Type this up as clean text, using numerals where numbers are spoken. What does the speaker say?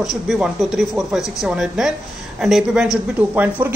Should be 123456789 and AP band should be 2.4.